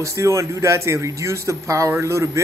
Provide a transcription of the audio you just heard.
We still want to do that and reduce the power a little bit.